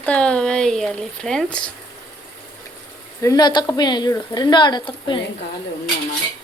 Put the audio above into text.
వేయాలి ఫ్రెండ్స్. రెండు అతకపోయినాయి చూడు, రెండు ఆడ అతకపోయినాయి. ఏం కాలే ఉన్నానా?